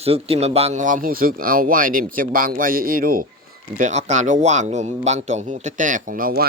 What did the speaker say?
สึกตี้มันบังความฮู้สึกเอาไว้นี่ มันจะบังไว้จะอี้ดู มันเป๋นอากาศว่างๆ เนาะ มันบังตั๋วฮู้แต๊ๆ ของเฮาไว้